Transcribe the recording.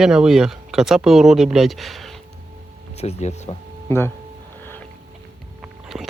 На виях. Кацапи уроди, блядь. Це з детства. Да.